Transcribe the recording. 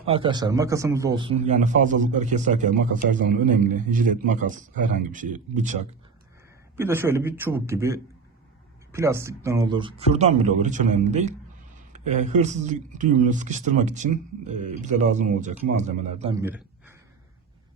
Arkadaşlar makasımız olsun. Yani fazlalıkları keserken makas her zaman önemli. Jilet, makas, herhangi bir şey, bıçak. Bir de şöyle bir çubuk gibi plastikten olur, kürdan bile olur, hiç önemli değil. Hırsız düğümünü sıkıştırmak için bize lazım olacak malzemelerden biri.